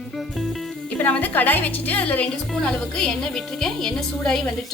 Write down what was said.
இப்போ நான் வந்து கடாய் வச்சுட்டு அதில் 2 ஸ்பூன் அளவுக்கு எண்ணெய் விட்டுருக்கேன். எண்ணெய் சூடாகி வந்துட்டு.